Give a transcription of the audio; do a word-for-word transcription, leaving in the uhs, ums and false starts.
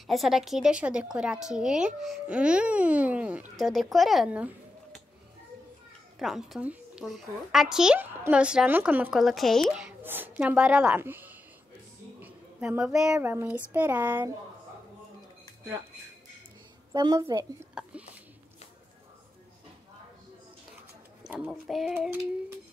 Essa daqui, deixa eu decorar aqui. Hum, tô decorando. Pronto. Colocou? Aqui, mostrando como eu coloquei. Então, bora lá. Vamos ver, vamos esperar. Pronto. Vamos ver. Vamos ver.